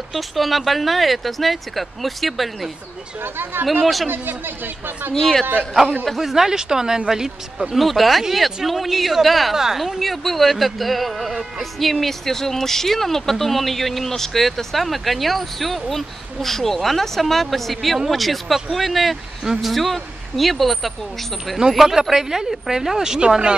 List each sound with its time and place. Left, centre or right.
0.1 s speech: centre
3.2 s speech: right
3.8 s speech: centre
5.1 s a man's voice: centre
6.0 s a woman's voice: centre
21.5 s a woman's voice: centre